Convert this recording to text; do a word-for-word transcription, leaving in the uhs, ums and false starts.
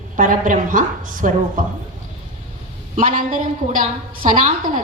పరబ్రహ్మ స్వరూపం. మనందరం కూడా సనాతన.